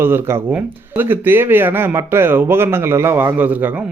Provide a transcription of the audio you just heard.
அதுக்கு தேவையான மற்ற உபகரணங்கள் எல்லாம் வாங்குவதற்காகவும்.